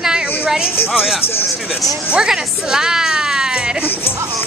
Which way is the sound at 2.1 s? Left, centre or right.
Centre.